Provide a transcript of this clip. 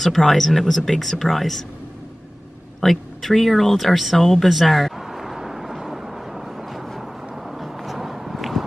Surprise, and it was a big surprise. Like, 3-year-olds are so bizarre.